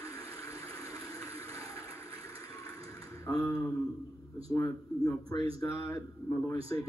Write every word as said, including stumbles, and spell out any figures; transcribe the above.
Um, I just want to, you know, praise God, my Lord and Savior.